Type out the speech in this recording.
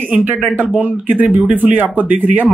Interdental bone कितनी beautifully आपको दिख रही है।